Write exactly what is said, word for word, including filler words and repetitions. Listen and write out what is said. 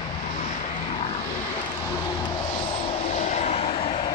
(no speech)